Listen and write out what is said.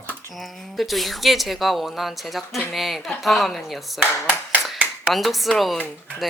그렇죠. 이게 제가 원한 제작팀의 바탕화면이었어요. 만족스러운. 네.